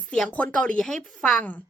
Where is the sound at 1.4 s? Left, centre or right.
Left.